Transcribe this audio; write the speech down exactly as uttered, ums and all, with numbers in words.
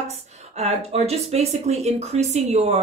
uh, or just basically increasing your